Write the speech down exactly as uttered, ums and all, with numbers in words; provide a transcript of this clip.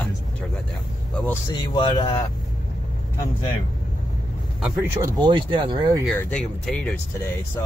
Turn that down. But we'll see what uh, comes out. I'm pretty sure the boys down the road here are digging potatoes today, so.